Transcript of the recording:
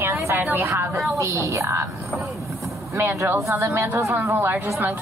Hand side, we have the mandrills. Now the mandrills one of the largest monkeys.